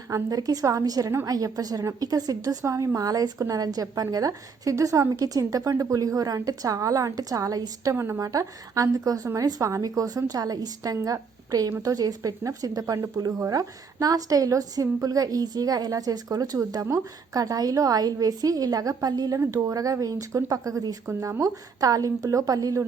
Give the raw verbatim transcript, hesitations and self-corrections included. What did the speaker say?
అందరికీ స్వామి శరణం, అయ్యప్ప శరణం. ఇక సిద్ధుస్వామి మాల వేసుకున్నారని చెప్పాను కదా. సిద్ధుస్వామికి చింతపండు పులిహోర అంటే చాలా అంటే చాలా ఇష్టం అన్నమాట. అందుకోసమని స్వామి కోసం చాలా ఇష్టంగా ప్రేమతో చేసి పెట్టిన చింతపండు పులిహోర నా స్టైల్లో సింపుల్గా ఈజీగా ఎలా చేసుకోవాలో చూద్దాము. కడాయిలో ఆయిల్ వేసి ఇలాగ పల్లీలను దోరగా వేయించుకొని పక్కకు తీసుకుందాము. తాలింపులో పల్లీలు.